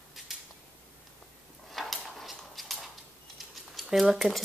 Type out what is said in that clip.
We look into